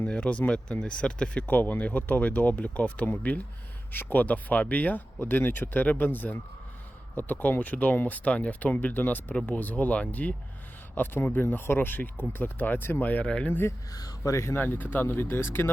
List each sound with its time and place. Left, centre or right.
0.0 s speech: centre
13.5 s speech: left
13.9 s speech: left
14.3 s speech: left